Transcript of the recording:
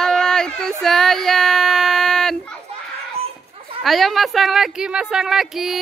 Itu Zayan. Ayo masang lagi, masang lagi.